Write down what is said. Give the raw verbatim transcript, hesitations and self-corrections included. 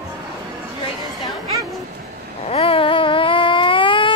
Did you write yours down?